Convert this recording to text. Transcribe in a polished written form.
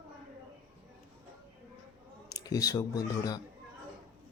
কৃষক বন্ধুরা।